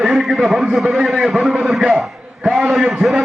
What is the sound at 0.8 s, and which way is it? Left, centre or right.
Speech, right.